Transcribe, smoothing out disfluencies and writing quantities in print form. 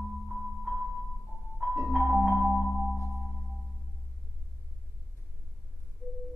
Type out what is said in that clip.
(no speech)